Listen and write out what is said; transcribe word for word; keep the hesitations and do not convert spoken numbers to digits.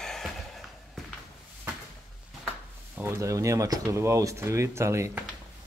Ovo da je u Njemačkoj ili u Austriji, u Italiji.